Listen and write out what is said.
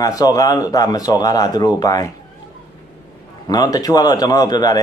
စော်ကားတာမစော်ကားတာသူတို့ပိုင်းနော်။ တချို့ကတော့ကျွန်တော်တို့ပြောပြတယ